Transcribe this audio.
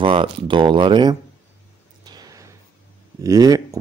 2 долари. І